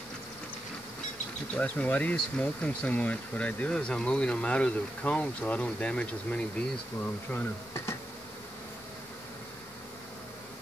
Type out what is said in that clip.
People ask me, why do you smoke them so much? What I do is I'm moving them out of the comb so I don't damage as many bees while I'm trying to.